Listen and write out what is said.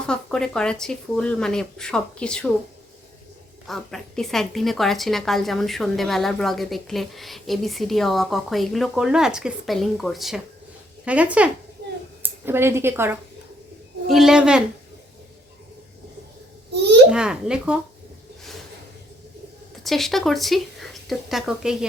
Of করে করাচ্ছি, ফুল মানে সব কিছু প্র্যাকটিস একদিনে করাচ্ছি না। কাল যেমন সন্ধেবেলার ব্লগে দেখলে ABCD অ আ ক খ এগুলো করলো, আজকে স্পেলিং করছে। ঠিক আছে, এবার এদিকে করো। 11। হ্যাঁ লেখো। তো চেষ্টা করছি টুকটাক ওকে।